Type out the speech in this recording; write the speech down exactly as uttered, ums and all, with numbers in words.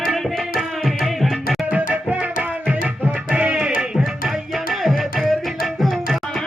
நன்னே நானே நன்னா. பெற்ற வாழை தோட்டம் என் ஐயனே பேர் விளங்கும்.